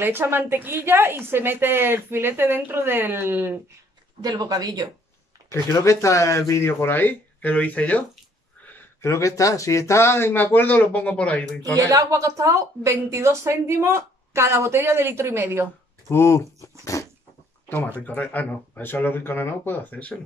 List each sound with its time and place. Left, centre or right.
0.0 s a woman's voice: right
4.2 s speech: right
5.5 s speech: left
6.8 s speech: left
9.0 s speech: left; by 11.4 s centre
11.7 s a woman's voice: right
16.1 s speech: left
16.9 s dog: left
17.6 s speech: left